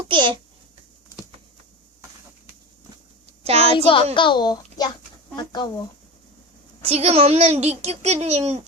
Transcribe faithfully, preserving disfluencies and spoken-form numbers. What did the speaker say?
개. 자, 아, 이거 지금 아까워. 야, 아까워. 지금 없는 리큐큐님.